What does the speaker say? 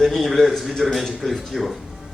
Они являются лидерами этих коллективов.